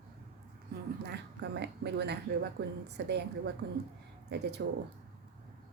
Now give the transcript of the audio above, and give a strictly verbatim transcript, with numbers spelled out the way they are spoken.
อืมนะก็ไม่ไม่รู้นะ หรือว่าคุณแสดงหรือว่าคุณอยากจะโชว์